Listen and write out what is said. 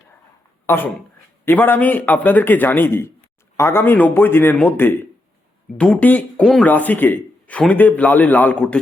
আসুন এবার আমি আপনাদেরকে জানিয়ে দিই, আগামী 90 দিনের মধ্যে দুটি কোন রাশিকে শনিদেব লালে লাল করতে।